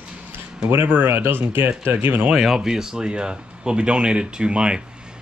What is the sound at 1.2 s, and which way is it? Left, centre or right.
Speech, right.